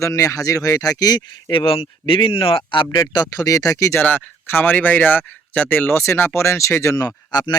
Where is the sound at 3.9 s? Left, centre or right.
Left.